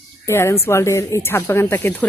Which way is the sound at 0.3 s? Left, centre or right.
Centre.